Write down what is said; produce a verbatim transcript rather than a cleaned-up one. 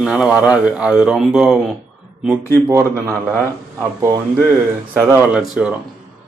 வராது. அது ரொம்ப முக்கி போகிறதுனால அப்போ வந்து சதை வளர்ச்சி வரும்.